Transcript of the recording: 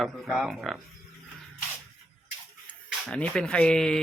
ครับผมครับ อันนี้เป็นใคร